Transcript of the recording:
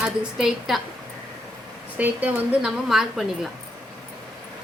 அதுக்கு ஸ்ட்ரைட்டாக வந்து நம்ம மார்க் பண்ணிக்கலாம்.